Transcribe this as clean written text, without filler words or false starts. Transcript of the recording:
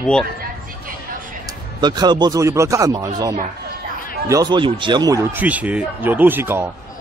播，那开了播之后就不知道干嘛，你知道吗？你要说有节目、有剧情、有东西搞。